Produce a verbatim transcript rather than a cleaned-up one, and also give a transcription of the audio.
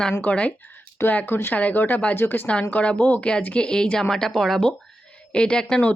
স্নান করাই। তো এখন সাড়ে এগারোটা বাজে, ওকে স্নান করাবো। ওকে আজকে এই জামাটা পরাবো। এটা একটা।